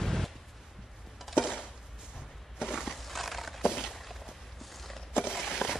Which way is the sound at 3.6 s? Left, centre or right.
Centre.